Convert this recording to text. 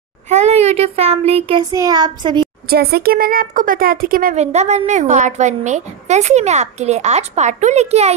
Hello YouTube family, कैसे हैं आप सभी? जैसे कि मैंने आपको बताया था कि मैं वृंदावन में हूँ पार्ट 1 में, वैसे ही मैं आपके लिए आज पार्ट 2 लेके आई।